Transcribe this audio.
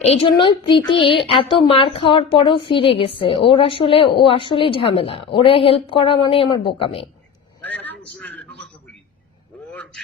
এই জন্যই প্রীতি এত মার খাওয়ার পরেও ফিরে গেছে। ও আসলেই ঝামেলা, ওরে হেল্প করা মানে আমার বোকামি। আরে আপু শুনেন, একটা কথা বলি, ওর।